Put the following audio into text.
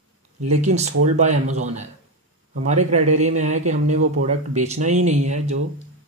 लेकिन sold by Amazon है। हमारे क्राइटेरिया में है कि हमने वो प्रोडक्ट बेचना ही नहीं है जो।